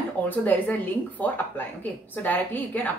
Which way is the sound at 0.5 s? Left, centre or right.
Left.